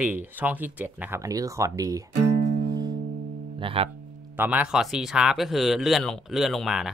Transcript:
4 ช่องที่ 7 นะครับ อันนี้คือคอร์ด D นะครับ ต่อมาคอร์ด C sharp ก็คือเลื่อนลงมานะ